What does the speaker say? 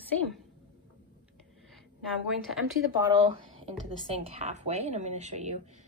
Same. Now I'm going to empty the bottle into the sink halfway, and I'm going to show you